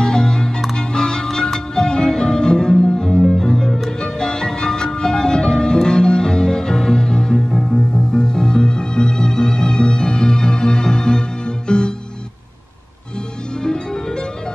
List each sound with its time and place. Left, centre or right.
0.0 s music: centre